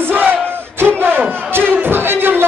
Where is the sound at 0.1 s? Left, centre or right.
Right.